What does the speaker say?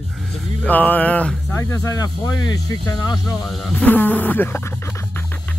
Ich liebe Ah, ja. Zeig das deiner Freundin, ich fick dein Arschloch, Alter.